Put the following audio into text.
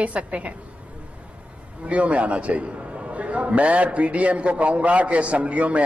सकते हैं। असम्बलियों में आना चाहिए। मैं पीडीएम को कहूंगा कि असम्बलियों में।